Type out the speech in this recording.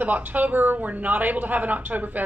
Of October, we're not able to have an Oktoberfest.